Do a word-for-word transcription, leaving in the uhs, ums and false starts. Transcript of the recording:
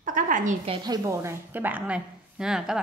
Và các bạn nhìn cái table này, cái bảng này à, các bạn.